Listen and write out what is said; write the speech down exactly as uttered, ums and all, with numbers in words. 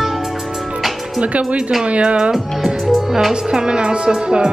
Look at what we doing, y'all. That was coming out so far.